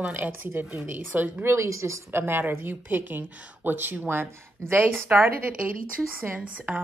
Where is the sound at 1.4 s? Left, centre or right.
Right.